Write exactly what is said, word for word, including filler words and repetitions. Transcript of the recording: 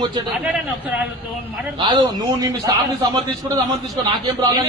వచ్చేటట్టు. మాట్లాడండి ఒకసారి వాళ్ళతో మాట్లాడు. కాదు, నువ్వు నీ స్టాఫ్ ని సమర్థించుకుంటే సమర్థించుకో, నాకేం ప్రాబ్లం.